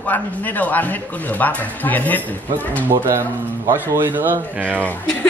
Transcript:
Có ăn hết đâu, ăn hết có nửa bát rồi, Thùy ăn hết rồi. Một gói xôi nữa.